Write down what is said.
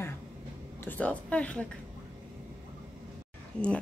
Ja, dus dat eigenlijk. Nou,